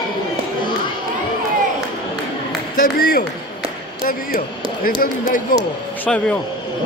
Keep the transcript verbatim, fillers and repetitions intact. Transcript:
Tebi io, tebi io. E sad mi daj gol. Šta je bio?